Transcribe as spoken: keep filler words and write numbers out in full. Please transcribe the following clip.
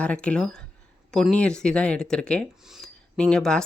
அரை கிலோ பொன்னி அரிசி தான் எடுத்திருக்கேன். நீங்கள் பாஸ்.